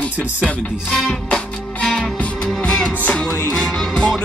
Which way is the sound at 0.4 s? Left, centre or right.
Centre.